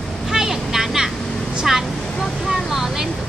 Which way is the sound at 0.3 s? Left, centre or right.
Centre.